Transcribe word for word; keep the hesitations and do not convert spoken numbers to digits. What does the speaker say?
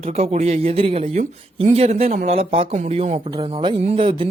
இருக்கக்கூடிய எதிரிகளையும் இங்கிருந்தே நம்மளால பார்க்க முடியும் அப்படின்றதுனால இந்த.